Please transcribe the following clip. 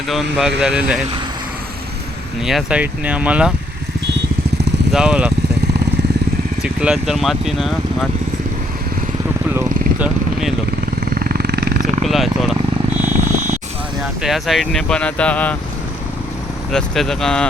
दोन भाग झालेले आहेत आणि या साईडने आम्हाला जावं लागतंय. चिखलात जर माती ना माती तुपलो तर मेलो. चुकला आहे थोडा. आणि आता या साईडने पण आता रस्त्याचं का.